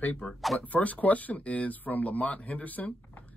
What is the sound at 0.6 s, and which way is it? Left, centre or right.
Speech, left.